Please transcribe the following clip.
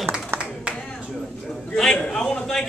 I want to thank.